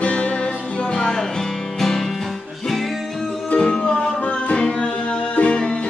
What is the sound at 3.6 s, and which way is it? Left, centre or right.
Music, centre.